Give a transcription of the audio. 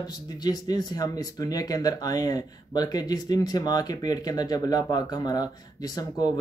जिस दिन से हम इस दुनिया के अंदर आए हैं, बल्कि जिस दिन से माँ के पेट के अंदर जब अल्लाह पाक हमारा जिस्म को।